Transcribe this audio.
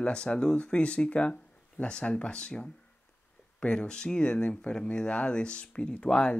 La salud física la salvación, pero sí de la enfermedad espiritual.